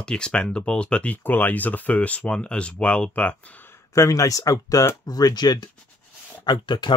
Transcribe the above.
The Expendables, but the Equalizer, the first one as well. But very nice outer, rigid outer cover.